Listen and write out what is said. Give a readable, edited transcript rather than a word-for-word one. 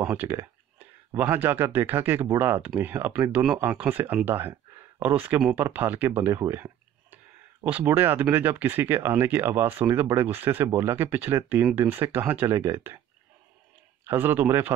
पहुंच गए। वहां जाकर देखा कि एक बूढ़ा आदमी अपनी दोनों आंखों से अंधा है और उसके मुंह पर फालके बने हुए हैं। उस बूढ़े आदमी ने जब किसी के आने की आवाज़ सुनी तो बड़े गुस्से से बोला कि पिछले 3 दिन से कहाँ चले गए थे। हज़रत उमर।